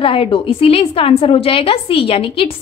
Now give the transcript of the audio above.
रहा है डो, इसीलिए इसका आंसर हो जाएगा सी, यानी कि।